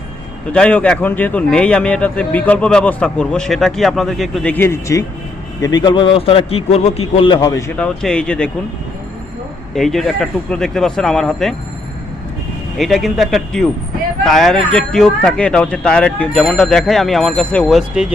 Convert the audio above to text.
তো যাই হোক, এখন যেহেতু নেই, আমি এটাতে বিকল্প ব্যবস্থা করব। সেটা কি আপনাদেরকে একটু দেখিয়ে দিচ্ছি যে বিকল্প ব্যবস্থাটা কি করব, কি করলে হবে। সেটা হচ্ছে এই যে দেখুন, এই যে একটা টুকরো দেখতে পাচ্ছেন আমার হাতে, এইটা কিন্তু একটা টিউব, টায়ারের যে টিউব থাকে, এটা হচ্ছে টায়ারের টিউব। যেমনটা দেখাই আমি, আমার কাছে ওয়েস্টেজ।